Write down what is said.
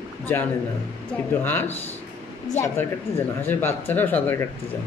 জানে না, কিন্তু হাঁস সাঁতার কাটতে জানে। হাঁসের বাচ্চারাও সাঁতার কাটতে জানে।